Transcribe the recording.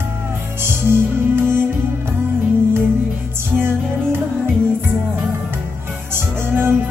心爱的，请你莫走，谁人。